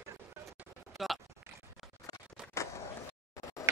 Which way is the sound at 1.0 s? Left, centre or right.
Centre.